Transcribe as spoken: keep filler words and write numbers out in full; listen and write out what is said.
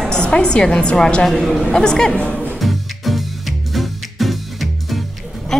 Spicier than sriracha. It was good.